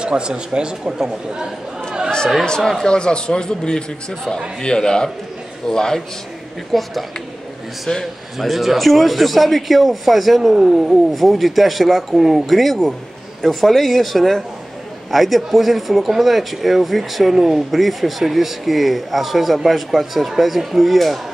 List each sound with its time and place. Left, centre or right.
0.0 s speech: right
2.4 s a man's voice: centre
6.7 s speech: centre
7.9 s a man's voice: left
8.4 s speech: centre